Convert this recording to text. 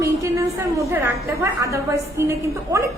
মেইনটেনেন্সের মধ্যে রাখতে হয়, আদারওয়াইজ স্কিনে কিন্তু অনেক।